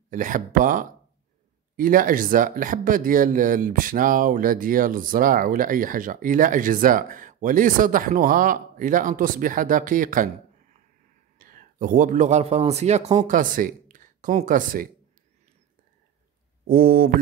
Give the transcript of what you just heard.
الحبة إلى أجزاء، الحبة ديال البشنة ولا ديال الزراع ولا أي حاجة، إلى أجزاء، وليس طحنها إلى أن تصبح دقيقا. هو باللغة الفرنسية concassé، concassé.